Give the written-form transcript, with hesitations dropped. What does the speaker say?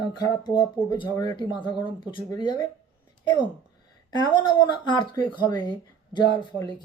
খারাপ প্রভাব পড়বে, ঝগড়াঝাটি, মাথা গরম প্রচুর বেড়ে যাবে এবং এমন এমন আর্থকুয়েক হবে যার ফলে।